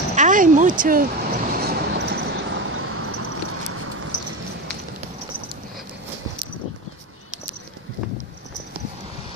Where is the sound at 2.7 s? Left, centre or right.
Right.